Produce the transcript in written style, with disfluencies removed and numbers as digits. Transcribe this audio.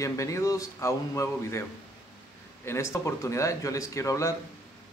Bienvenidos a un nuevo video. En esta oportunidad yo les quiero hablar